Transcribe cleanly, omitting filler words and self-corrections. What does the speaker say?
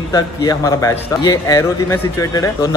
तक ये हमारा बैच था। ये ऐरोली में सिचुएटेड है, तो